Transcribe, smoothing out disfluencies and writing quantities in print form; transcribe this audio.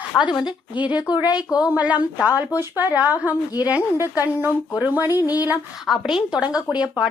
அது வந்து இரு குழை கோமலம் தாள் புஷ்பராகம் இரண்டு கண்ணும் குருமணி நீளம் அப்படின்னு தொடங்கக்கூடிய பாட்டு.